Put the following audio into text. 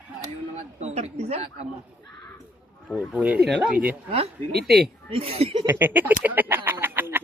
Ayaw na nga to. Pwede. Na lang. Pwede. Ha? Iti.